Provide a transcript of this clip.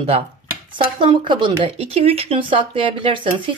Saklama kabında 2-3 gün saklayabilirsiniz. Hiç